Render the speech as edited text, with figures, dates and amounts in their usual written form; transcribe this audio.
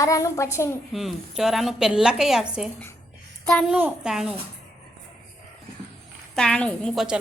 94 પછી. 94 પહેલાં કઈ આવશે? 93. 93, 93 મૂકો, ચલો.